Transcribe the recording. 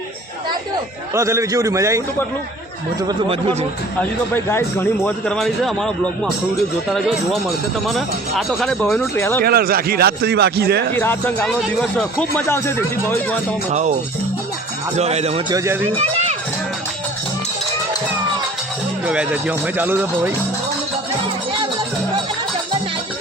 ચલો ચલો, જેવું મજા આવી? મોટું પતલું. મોટું પતલું મજબૂત છે. હજી તો ભાઈ ગાઈસ, ઘણી મોજ કરવાની છે. અમારા બ્લોગમાં આખો વિડીયો જોતા રહેજો, જોવા મળશે તમને. આ તો ખાલી ભવાઈનું ટ્રેલર. ટ્રેલર છે, આખી રાત તો હજી બાકી છે. આખી રાત છે, કાલનો દિવસ છે. ખૂબ મજા આવશે તેથી ભવાઈ જોવા તમે. હાઓ, જો ગાય, તમે ત્યાં જ્યાં જો ગાય, હજી અમે ચાલુ છે ભાઈ.